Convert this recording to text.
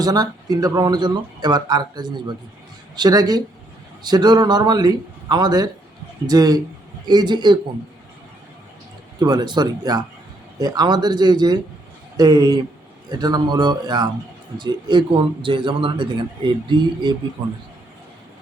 না তিনটা প্রমাণের জন্য। এবার আরেকটা জিনিস বাকি, সেটা কি? সেটা হলো নর্মালি আমাদের যে এই যে এ কোণ, কি বলে, সরি, আমাদের যে এই যে এই এটার নাম হলো যে এ কোণ, যে যেমন ধরেন এই দেখেন এই DAB কোণের।